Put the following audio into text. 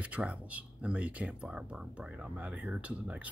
Travels, and may your campfire burn bright. I'm out of here to the next.